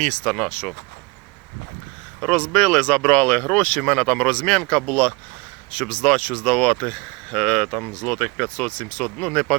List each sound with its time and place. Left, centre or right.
0.0 s speech: left
2.3 s speech: left
7.8 s speech: left
8.0 s speech: centre